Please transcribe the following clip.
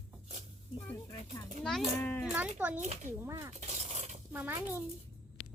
นี่คือกระถางที่ นั้น ห้า นั้นตัวนี้จิ๋วมาก มาม่านิน